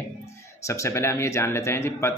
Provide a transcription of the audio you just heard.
सबसे पहले हम ये जान लेते हैं जी पद।